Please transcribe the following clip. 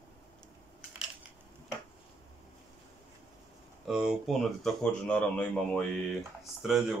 U ponudi također naravno imamo i streljivo.